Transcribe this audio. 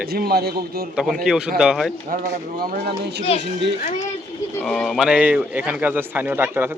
ঝিম মারে কবুতর। তখন কি ওষুধ দেওয়া হয়? ঘাড় বাঁকা রোগ। আমরা নাম সিন্ধি। মানে এখানকার যে স্থানীয় ডাক্তার আছে।